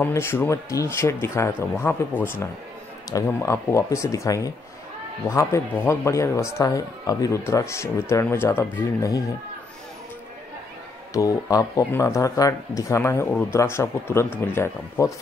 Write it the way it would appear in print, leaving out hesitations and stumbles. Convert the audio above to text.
हमने शुरू में टीन शेड दिखाया था, वहाँ पे पहुँचना है। अभी हम आपको वापस से दिखाएंगे। वहाँ पे बहुत बढ़िया व्यवस्था है। अभी रुद्राक्ष वितरण में ज़्यादा भीड़ नहीं है, तो आपको अपना आधार कार्ड दिखाना है और रुद्राक्ष आपको तुरंत मिल जाएगा। बहुत।